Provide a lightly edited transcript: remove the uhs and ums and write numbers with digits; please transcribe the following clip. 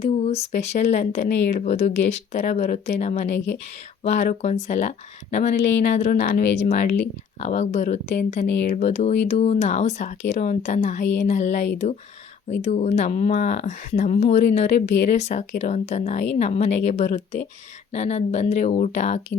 ಇದು ಸ್ಪೆಷಲ್ ಅಂತಲೇ ಹೇಳ್ಬೋದು. ಗೆಸ್ಟ್ ಥರ ಬರುತ್ತೆ ನಮ್ಮ ಮನೆಗೆ ವಾರಕ್ಕೊಂದ್ಸಲ. ನಮ್ಮನೇಲಿ ಏನಾದರೂ ನಾನ್ ವೆಜ್ ಮಾಡಲಿ, ಆವಾಗ ಬರುತ್ತೆ ಅಂತಲೇ ಹೇಳ್ಬೋದು. ಇದು ನಾವು ಸಾಕಿರೋ ಅಂಥ ನಾಯಿ ಏನಲ್ಲ ಇದು. ಇದು ನಮ್ಮೂರಿನವರೇ ಬೇರೆ ಸಾಕಿರೋ ಅಂಥ ನಾಯಿ ನಮ್ಮ ಮನೆಗೆ ಬರುತ್ತೆ. ನಾನು ಅದು ಬಂದರೆ ಊಟ ಹಾಕಿ.